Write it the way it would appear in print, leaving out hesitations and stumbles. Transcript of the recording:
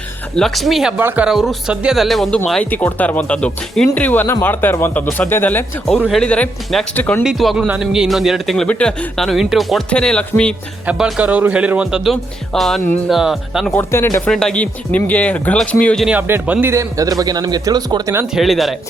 ಲಕ್ಷ್ಮಿ ಹೆಬ್ಬಾಳ್ಕರ್ ಅವರು ಸದ್ಯದಲ್ಲೇ ಒಂದು ಮಾಹಿತಿ ಕೊಡ್ತಾ ಇರುವಂಥದ್ದು, ಇಂಟರ್ವ್ಯೂವನ್ನು ಮಾಡ್ತಾ ಇರುವಂಥದ್ದು. ಸದ್ಯದಲ್ಲೇ ಅವರು ಹೇಳಿದ್ದಾರೆ, ನೆಕ್ಸ್ಟ್ ಖಂಡಿತವಾಗ್ಲೂ ನಾನು ನಿಮಗೆ ಇನ್ನೊಂದು 2 ತಿಂಗಳು ಬಿಟ್ಟು ನಾನು ಇಂಟರ್ವ್ಯೂ ಕೊಡ್ತೇನೆ. ಲಕ್ಷ್ಮಿ ಹೆಬ್ಬಾಳ್ಕರ್ ಅವರು ಹೇಳಿರುವಂಥದ್ದು, ನಾನು ಕೊಡ್ತೇನೆ ಡೆಫಿನೆಟ್ ಆಗಿ ನಿಮಗೆ ಗೃಹಲಕ್ಷ್ಮಿ ಯೋಜನೆ ಅಪ್ಡೇಟ್ ಬಂದಿದೆ, ಅದ್ರ ಬಗ್ಗೆ ನಾನು ನಿಮಗೆ ತಿಳಿಸ್ಕೊಡ್ತೇನೆ ಅಂತ ಹೇಳಿದ್ದಾರೆ.